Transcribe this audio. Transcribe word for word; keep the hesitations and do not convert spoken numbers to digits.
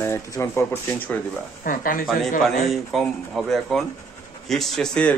কিছুক্ষণ পর পর চেঞ্জ করে দিবা। হ্যাঁ, পানি পানি পানি কম হবে এখন, হিট স্ট্রেসে।